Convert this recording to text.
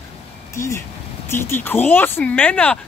Die großen Männer.